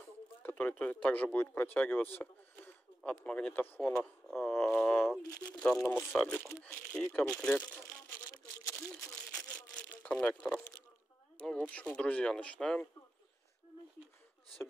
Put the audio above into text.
Который также будет протягиваться от магнитофона к данному сабику. И комплект коннекторов. Ну, в общем, друзья, начинаем.